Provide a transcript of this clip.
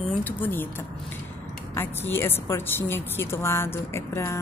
Muito bonita. Aqui, essa portinha aqui do lado é pra